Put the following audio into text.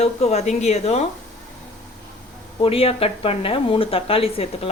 அளவுக்கு வதங்கியதும் பொடியாக கட் பண்ண 3 தக்காளி சேர்த்துக்கலாம்.